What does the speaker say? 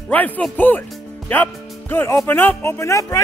Right foot, pull it. Yep. Good. Open up, right.